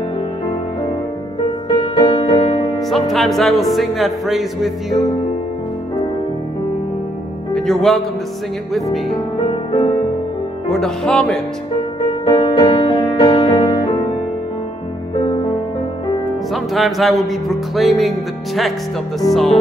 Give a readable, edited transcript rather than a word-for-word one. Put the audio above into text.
Sometimes I will sing that phrase with you, and you're welcome to sing it with me or to hum it. Sometimes I will be proclaiming the text of the psalm.